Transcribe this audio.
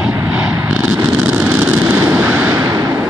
(no speech)